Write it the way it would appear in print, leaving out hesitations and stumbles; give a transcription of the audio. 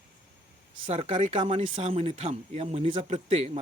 सरकारी काम आणि 6 महिने थांब या म्हणीचा प्रत्यय.